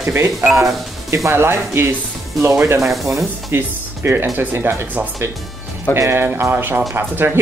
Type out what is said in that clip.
Activate. If my life is lower than my opponent's, this spirit enters in that exhaust state. Okay. And I shall pass the turn.